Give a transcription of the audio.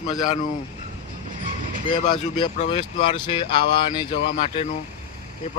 મજાનું બે બાજુ બે પ્રવેશ દ્વાર છે આવવા અને જવા માટેનું. એ.